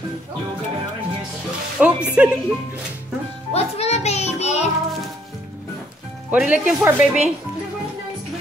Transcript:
Oops. What's for the baby? What are you looking for, baby?